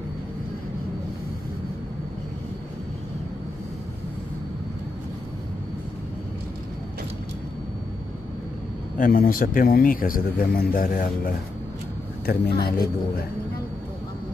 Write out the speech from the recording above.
Ma non sappiamo mica se dobbiamo andare al terminale 2.